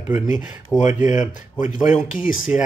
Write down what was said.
Meglepődni, hogy vajon ki hiszi.